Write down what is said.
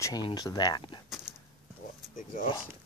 Change that. What, exhaust?